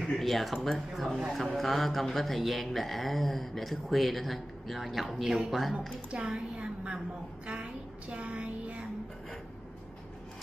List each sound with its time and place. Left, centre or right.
0.2 s speech: centre
6.0 s a woman's voice: centre